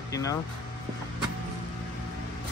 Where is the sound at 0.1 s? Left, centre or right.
Centre.